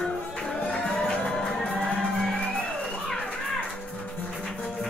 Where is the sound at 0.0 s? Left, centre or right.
Centre.